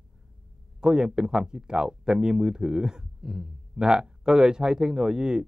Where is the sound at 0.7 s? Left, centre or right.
Centre.